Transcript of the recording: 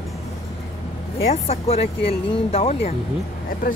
Essa cor aqui é linda, olha. Uhum. É pra